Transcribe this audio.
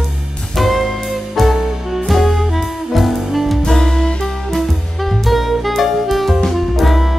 (no speech)